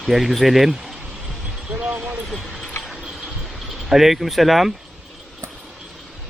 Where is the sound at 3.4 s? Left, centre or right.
Centre.